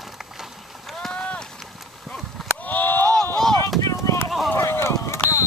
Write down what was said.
Oh, get a run. There you go.